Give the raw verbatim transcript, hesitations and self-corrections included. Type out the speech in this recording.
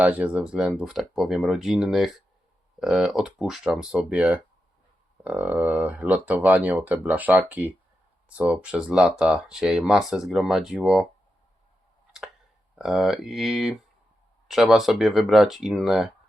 Razie ze względów, tak powiem, rodzinnych e, odpuszczam sobie e, lotowanie o te blaszaki, co przez lata się masę zgromadziło. E, I trzeba sobie wybrać inne.